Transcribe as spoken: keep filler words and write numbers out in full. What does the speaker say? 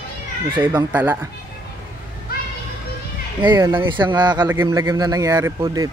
Doon sa ibang tala. Ngayon, ang isang uh, kalagim-lagim na nangyari po dito.